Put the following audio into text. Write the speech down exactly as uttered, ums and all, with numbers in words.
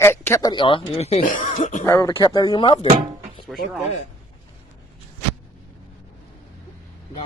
Kept that. Oh, you probably would have kept that in your mouth then. Fuck Swish your arm. that.